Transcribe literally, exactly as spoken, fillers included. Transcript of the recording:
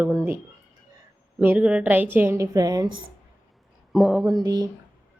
ఉంది. మీరు కూడా ట్రై చేయండి ఫ్రెండ్స్, బాగుంది.